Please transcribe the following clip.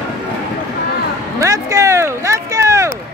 Let's go! Let's go!